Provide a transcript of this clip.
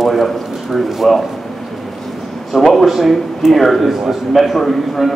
Way up the screen as well. So what we're seeing here is this Metro user interface.